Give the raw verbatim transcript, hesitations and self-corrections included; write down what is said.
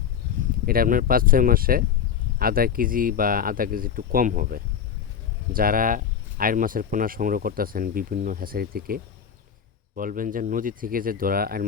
এটা আপনার পাঁচ ছয় মাসে আধা কেজি বা আধা কেজি একটু কম হবে। যারা আইড় মাছের পোনা সংগ্রহ করতেছেন বিভিন্ন হ্যাচারি থেকে, বলবেন যে নদী থেকে যে ধরা আইড়।